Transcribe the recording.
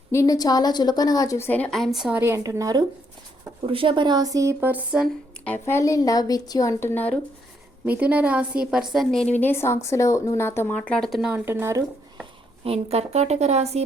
నిన్ను చాలా చులకనగా చూశాను, I'm sorry అంటున్నారు. వృషభ రాశి person, I fell in love with you అంటున్నారు. మిథున రాశి పర్సన్, నేను వినే సాంగ్స్లో నువ్వు నాతో మాట్లాడుతున్నావు అంటున్నారు. అండ్ కర్కాటక రాశి.